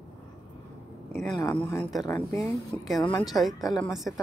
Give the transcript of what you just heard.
Miren, la vamos a enterrar bien. Y quedó manchadita la maceta.